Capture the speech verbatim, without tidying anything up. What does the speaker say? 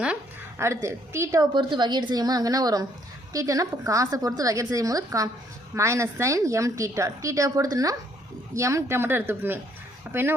அடுத்து டீட்டாவை பொறுத்து வகையீடு செய்யும்போது நமக்கு என்ன வரும்? டீட்டானா இப்போ காசை பொறுத்து வகையீடு செய்யும் போது கா minus sign M theta. டீட்டாவை பொறுத்துனா M theta மட்டும் எடுத்துப்போமே. அப்போ என்ன?